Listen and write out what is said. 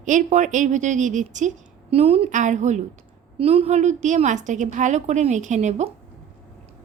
এরপর এর ভেতরে দিয়ে দিচ্ছি নুন আর হলুদ। নুন হলুদ দিয়ে মাছটাকে ভালো করে মেখে নেব।